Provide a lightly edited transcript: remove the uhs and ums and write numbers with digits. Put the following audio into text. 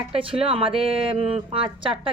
একটা ছিল আমাদের 5-4টা।